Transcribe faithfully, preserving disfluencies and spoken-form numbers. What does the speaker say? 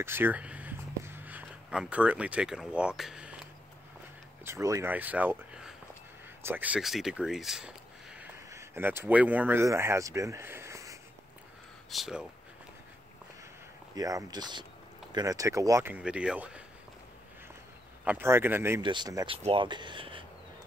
Here. I'm currently taking a walk. It's really nice out. It's like sixty degrees, and that's way warmer than it has been. So, yeah, I'm just gonna take a walking video. I'm probably gonna name this the next vlog.